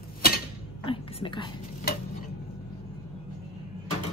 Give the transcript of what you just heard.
Ay, que se me cae.